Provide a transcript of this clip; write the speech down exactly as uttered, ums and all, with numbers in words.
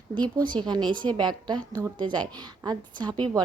দীপও সেখানে এসে ব্যাগটা ধরতে যায় আর ঝাঁপি বলে।